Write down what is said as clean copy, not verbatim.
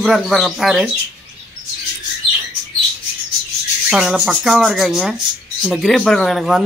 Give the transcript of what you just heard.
சூப்பராக இருக்குது பாருங்கள் பேரு. பாருங்க, நல்லா பக்காவாக இருக்காங்க. அந்த கிரே பாருங்க, எனக்கு.